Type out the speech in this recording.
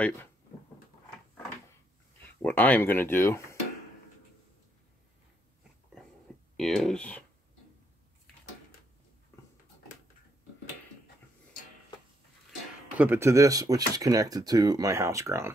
What I am going to do is clip it to this, which is connected to my house ground.